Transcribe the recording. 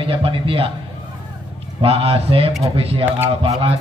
Meja panitia Pak Asep official Al-Falah.